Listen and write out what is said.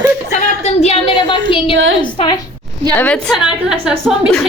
Sana attığım DM'lere bak, yengeme göster. Ya Evet. lütfen arkadaşlar, son bir